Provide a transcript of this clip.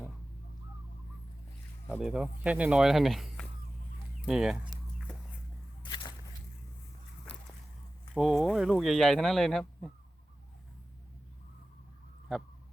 เอาดีเถอะแค่น้อยๆนั่นเอง นี่ไง โอ้ยลูกใหญ่ๆทั้งนั้นเลยนะครับ ครับ